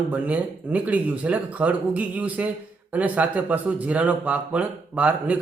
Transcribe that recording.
બંને નીકળી ગયું છે, એટલે કે ખડ ઉગી ગયું છે અને સાથે પાછું જીરાનો પાક પણ બહાર નીકળી.